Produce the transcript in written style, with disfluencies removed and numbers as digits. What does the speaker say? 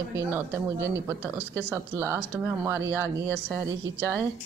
पीना होता है, मुझे नहीं पता। उसके साथ लास्ट में हमारी आ गई है सहरी की चाय।